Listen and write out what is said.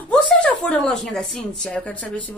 Você já foi na lojinha da Cíntia? Eu quero saber se